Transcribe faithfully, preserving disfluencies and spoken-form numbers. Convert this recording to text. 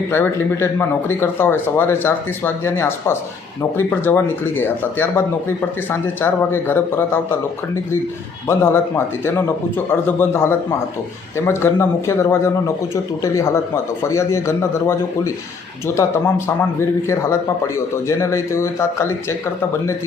Private લિમિટેડમાં નોકરી કરતા હોય સવારે ચાર ત્રીસ વાગ્યાની આસપાસ નોકરી પર જવા નીકળી ગયા હતા. ત્યારબાદ નોકરી પરથી સાંજે ચાર વાગે ઘરે પરત આવતા લોખંડની ગ્રીલ બંધ હાલતમાં હતી, તેનો નકુચો અર્ધબંધ હાલતમાં હતો, તેમજ ઘરના મુખ્ય દરવાજાનો નકુચો તૂટેલી હાલતમાં હતો. ફરિયાદીએ ઘરના દરવાજો ખોલી જોતા તમામ સામાન વેરવિખેર હાલતમાં પડ્યો હતો, જેને લઈ તેઓએ તાત્કાલિક ચેક કરતા બંને.